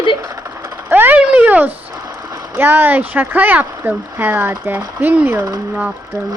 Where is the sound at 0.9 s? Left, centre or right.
Right.